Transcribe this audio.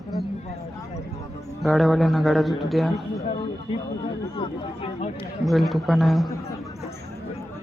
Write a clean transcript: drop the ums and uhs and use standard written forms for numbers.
गाड्यावाल्यांना गाड्या जोतू द्या. बैल तुफान आहे.